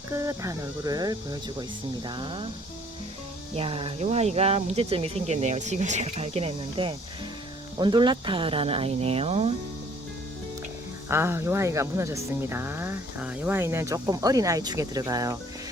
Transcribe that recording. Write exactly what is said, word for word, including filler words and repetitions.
깨끗한 얼굴을 보여주고 있습니다. 야, 요 아이가 문제점이 생겼네요. 지금 제가 발견했는데 온돌라타라는 아이네요. 아, 요 아이가 무너졌습니다. 아, 요 아이는 조금 어린 아이 축에 들어가요.